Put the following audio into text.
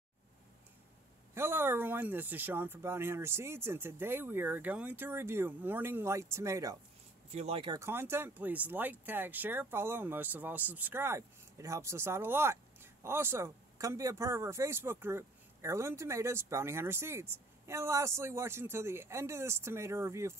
Hello everyone, this is Sean from Bounty Hunter Seeds, and today we are going to review Morning Light Tomato. If you like our content, please like, tag, share, follow, and most of all, subscribe. It helps us out a lot. Also, come be a part of our Facebook group, Heirloom Tomatoes Bounty Hunter Seeds. And lastly, watch until the end of this tomato review.